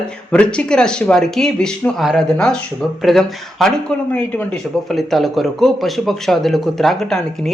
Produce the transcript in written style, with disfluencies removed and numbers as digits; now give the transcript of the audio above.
వృశ్చిక రాశి వారికి విష్ణు ఆరాధన శుభప్రదం. అనుకూలమైనటువంటి శుభ ఫలితాల కొరకు పశుపక్షాదులకు త్రాగటానికి.